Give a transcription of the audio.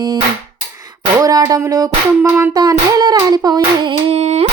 పోరాటంలో కుటుంబమంతా నేల రాలిపోయే.